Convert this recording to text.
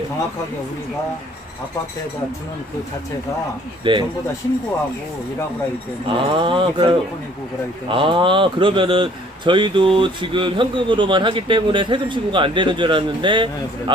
정확하게 우리가 아파트에다 주는 그 자체가 네. 전부 다 신고하고 일하고 하기 때문에 아, 입찰조건이고 그러기 때문에. 아, 그러면은 저희도 지금 현금으로만 하기 때문에 세금 신고가 안 되는 줄 알았는데 네, 그렇죠.